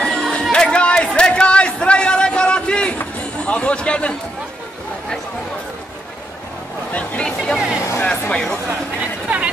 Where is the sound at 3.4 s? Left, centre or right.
Left.